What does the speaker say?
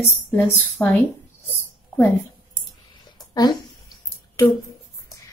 S plus 5 square and 2.